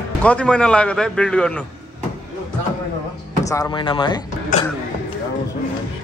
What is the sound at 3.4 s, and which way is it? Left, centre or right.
Speech, centre.